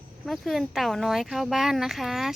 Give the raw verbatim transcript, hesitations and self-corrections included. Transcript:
เมื่อคืนเต่าน้อยเข้าบ้านนะคะ